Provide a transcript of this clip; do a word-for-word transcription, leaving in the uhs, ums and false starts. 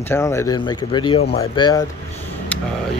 Town. I didn't make a video, my bad. Uh,